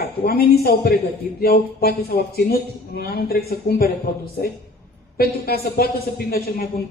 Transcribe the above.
Oamenii s-au pregătit, poate s-au abținut un an întreg să cumpere produse, pentru ca să poată să prindă cel mai bun.